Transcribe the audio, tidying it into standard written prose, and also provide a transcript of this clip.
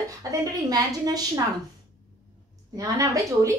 അതെന്റെ ഒരു ഇമാജിനേഷനാണ്, ഞാൻ അവിടെ ജോലി.